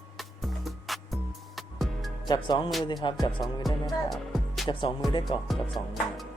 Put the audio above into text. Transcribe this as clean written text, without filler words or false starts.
จับสองมือสิครับ จับสองมือได้ไหมครับ จับสองมือได้ก่อน จับสองมือ